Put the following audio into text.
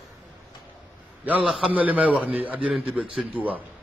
Yàlla xam na li may wax nii ak yeneen bi ak Sëñ Tuubaa.